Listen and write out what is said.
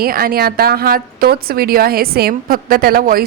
आणि आता हा तोच व्हिडिओ आहे सेम, फक्त त्याला व्हॉइस.